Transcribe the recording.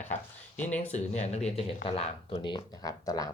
นะครับนี่ในหนังสือเนี่ยนักเรียนจะเห็นตารางตัวนี้นะครับตาราง